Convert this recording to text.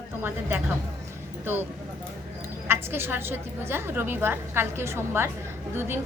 তোমাদের দেখাবো। তো আজকে সরস্বতী পূজা রবিবার, কালকে সোমবার, দুদিন।